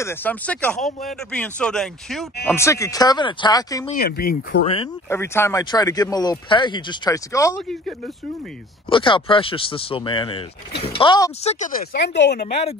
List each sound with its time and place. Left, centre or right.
0.0 s speech: centre
3.9 s speech: left
5.1 s speech: centre
8.9 s speech: centre
11.6 s speech: left